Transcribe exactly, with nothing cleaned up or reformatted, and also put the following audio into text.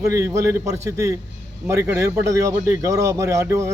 ఇవ్వలేని పరిస్థితి మరి ఇక్కడ ఏర్పడ్డది. కాబట్టి గౌరవ మరి ఆర్డీఓ.